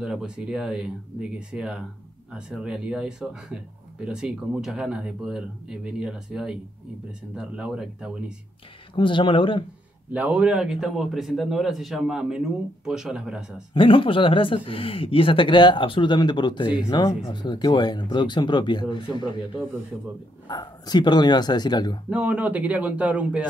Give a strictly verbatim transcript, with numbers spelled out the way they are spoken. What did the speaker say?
La posibilidad de, de que sea hacer realidad eso, pero sí, con muchas ganas de poder eh, venir a la ciudad y, y presentar la obra, que está buenísima. ¿Cómo se llama la obra? La obra que estamos presentando ahora se llama Menú Pollo a las Brasas. Menú Pollo a las Brasas. Sí. Y esa está creada absolutamente por ustedes, ¿no? Sí, sí, sí, sí. Sí, Qué bueno, producción propia. Producción propia, todo producción propia. Sí, perdón, ibas a decir algo. No, no, te quería contar un pedazo.